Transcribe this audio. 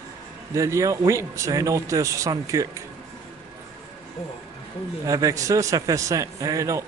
Le lion, oui, c'est un autre 60 cucs. Avec ça, ça fait 100. Un autre.